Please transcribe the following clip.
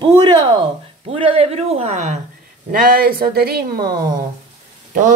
Puro, puro de bruja. Nada de esoterismo. Todo.